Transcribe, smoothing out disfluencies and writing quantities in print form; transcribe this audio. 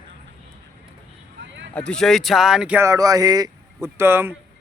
अतिशय छान खेळाडू आहे उत्तम.